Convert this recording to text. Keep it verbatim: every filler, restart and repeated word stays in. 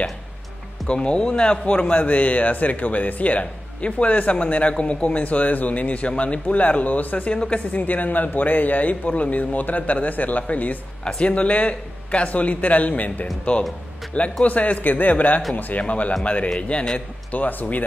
Como una forma de hacer que obedecieran. Y fue de esa manera como comenzó desde un inicio a manipularlos, haciendo que se sintieran mal por ella y por lo mismo tratar de hacerla feliz, haciéndole caso literalmente en todo. La cosa es que Debra, como se llamaba la madre de Janet, toda su vida